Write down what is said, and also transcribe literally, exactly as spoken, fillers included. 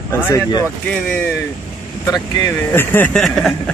ایسا ہی ہے۔ تو اکے وے، ترکے وے۔